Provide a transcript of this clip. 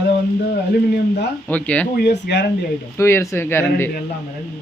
அது வந்து அலுமினியம் தான். 2 years guarantee item. 2 years guarantee. எல்லாமே.